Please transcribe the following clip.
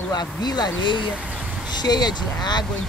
A Vila Areia, cheia de água.